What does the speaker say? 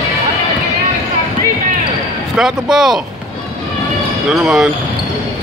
Stop the ball. Never mind.